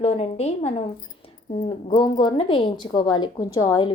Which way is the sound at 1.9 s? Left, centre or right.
Left.